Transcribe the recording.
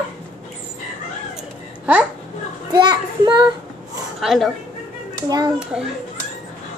Huh? That small? Kind of. Yeah. Okay.